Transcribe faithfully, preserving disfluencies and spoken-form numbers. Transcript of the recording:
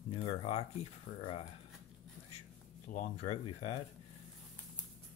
Newer hockey for uh, the long drought we've had.